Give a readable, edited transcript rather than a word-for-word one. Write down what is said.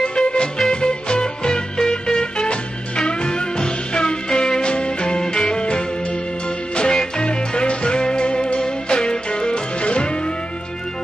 (no speech)